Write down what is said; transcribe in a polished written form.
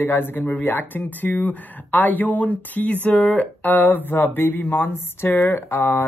Guys, are going to be reacting to Ahyeon teaser of Baby Monster.